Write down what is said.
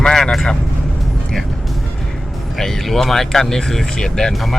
ม่านะครับ เนี่ย ไอ้รั้วไม้กั้นนี่คือเขตแดนพม่า